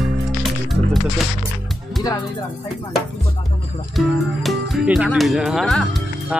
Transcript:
चल चल चल चल। इधर आ जा, इधर आ, साइड में आ जा, तू बताता हूँ मैं थोड़ा। इंट्रोड्यूस, हाँ।